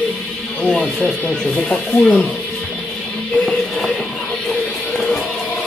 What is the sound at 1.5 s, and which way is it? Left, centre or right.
Speech, left.